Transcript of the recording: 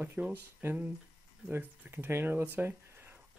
Molecules in the container, let's say.